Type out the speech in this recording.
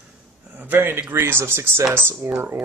Varying degrees of success or